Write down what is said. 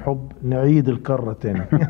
حب نعيد الكرة تاني.